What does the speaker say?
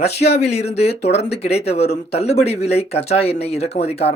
ரஷ்யாவில் இருந்து தொடர்ந்து கிடைத்து வரும் தள்ளுபடி விலை கச்சா எண்ணெய் இறக்குமதி.